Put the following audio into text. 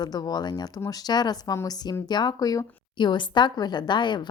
Задоволення. Тому ще раз вам усім дякую. І ось так виглядає.